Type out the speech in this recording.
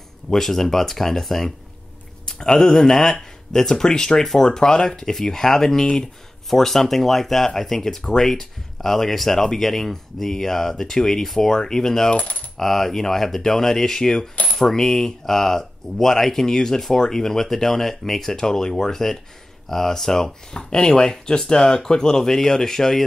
Wishes and buts kind of thing. Other than that, it's a pretty straightforward product. If you have a need for something like that, I think it's great. Like I said, I'll be getting the 284, even though you know, I have the donut issue. For me, what I can use it for, even with the donut, makes it totally worth it. So anyway, just a quick little video to show you.